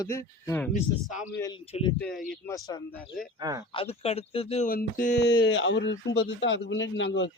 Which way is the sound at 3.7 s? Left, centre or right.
Left.